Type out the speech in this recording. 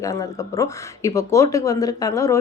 அதுக்கப்புறம் இப்போ கோர்ட்டுக்கு வந்திருக்காங்க.